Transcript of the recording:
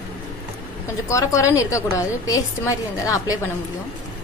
கொஞ்சம் கொர கொரன்னு இருக்கக்கூடாது, பேஸ்ட் மாதிரி இருந்தால் தான் அப்ளை பண்ண முடியும்.